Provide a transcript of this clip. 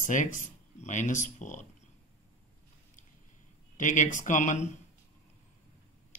X minus 4. Take x common.